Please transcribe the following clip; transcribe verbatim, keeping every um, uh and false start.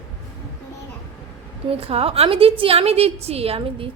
তুমি খাও, আমি দিচ্ছি, আমি দিচ্ছি, আমি দিচ্ছি।